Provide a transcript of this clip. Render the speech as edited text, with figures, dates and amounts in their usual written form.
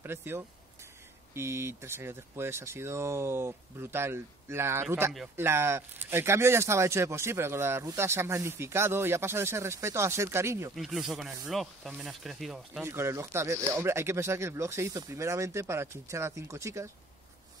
Aprecio. Y 3 años después ha sido brutal. La ruta, El cambio. El cambio ya estaba hecho de por sí, pero con la ruta se ha magnificado y ha pasado ese respeto a ser cariño. Incluso con el blog también has crecido bastante. Y con el blog también. Hombre, hay que pensar que el blog se hizo primeramente para chinchar a cinco chicas.